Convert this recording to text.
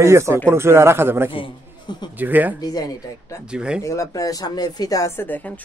এই আছে, কোনো কিছু রাখা যাবে নাকি? জি ভাইয়া। ডিজাইন এটা একটা। জি ভাই। এগুলো আপনার সামনে ফিতা আছে দেখেন।